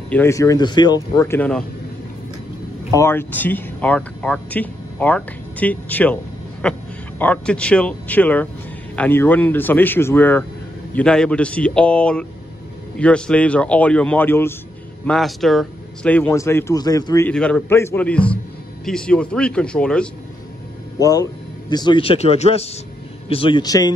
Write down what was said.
You know, if you're in the field working on a Arctichill chiller, and you run into some issues where you're not able to see all your slaves or all your modules, master, slave 1, slave 2, slave 3. If you got to replace one of these PCO3 controllers, well, this is where you check your address. This is where you change.